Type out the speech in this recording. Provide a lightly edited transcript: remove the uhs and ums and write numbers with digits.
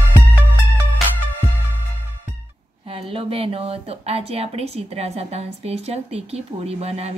Hello બહેનો, તો આજે આપણે શીતળા સાતમ સ્પેશિયલ તીખી પૂરી બનાવી.